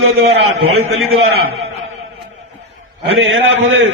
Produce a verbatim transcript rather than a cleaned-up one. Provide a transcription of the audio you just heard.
દ્વારા, ધોળી તલી દ્વારા અને એના પછી.